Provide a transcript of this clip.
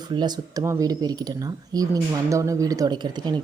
ஃபுல்லாக சுத்தமாக வீடு பெருக்கிட்டேன்னா ஈவினிங் வந்தோடனே வீடு துடைக்கிறதுக்கு எனக்கு.